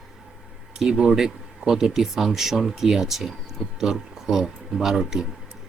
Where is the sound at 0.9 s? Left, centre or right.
Right.